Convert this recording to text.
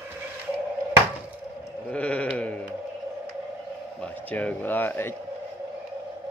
បាទជើងបាទអិច។